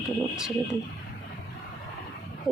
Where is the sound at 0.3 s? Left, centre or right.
Centre.